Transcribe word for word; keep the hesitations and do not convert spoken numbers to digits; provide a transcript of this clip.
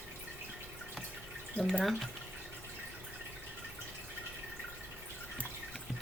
Dobra.